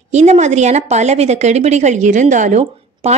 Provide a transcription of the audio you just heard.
இந்த மாதிரியான பலவித கெடுபிடிகள் இருந்தாலும்.